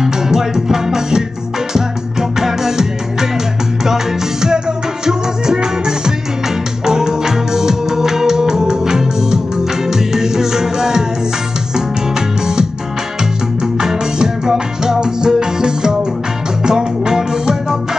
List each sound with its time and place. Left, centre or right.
0.0 s music: centre
13.7 s music: right